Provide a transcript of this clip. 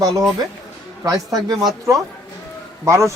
ভালো হবে। প্রাইস থাকবে মাত্র 1200।